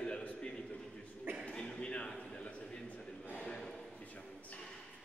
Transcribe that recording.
Dallo Spirito di Gesù, illuminati dalla sapienza del Vangelo, diciamo insieme.